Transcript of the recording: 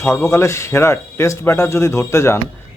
সর্বকালের সেরা test batter যদি ধরতে যান,